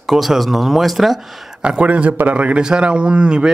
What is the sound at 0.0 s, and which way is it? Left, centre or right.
Speech, centre.